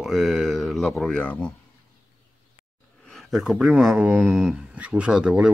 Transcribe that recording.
E la proviamo. Ecco, prima, scusate, volevo